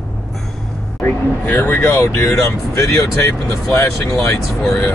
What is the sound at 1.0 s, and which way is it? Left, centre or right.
Speech, left.